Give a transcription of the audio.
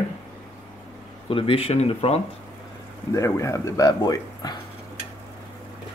For the vision in the front. There we have the bad boy.